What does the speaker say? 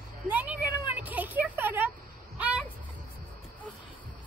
Then you're going to want to kick your foot up and